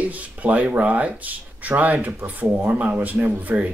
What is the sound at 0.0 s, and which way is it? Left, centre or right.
Speech, right.